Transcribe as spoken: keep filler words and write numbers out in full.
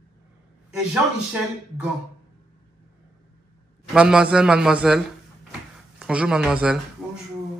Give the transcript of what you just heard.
Et Jean-Michel Gant. Mademoiselle, mademoiselle. Bonjour, mademoiselle. Bonjour.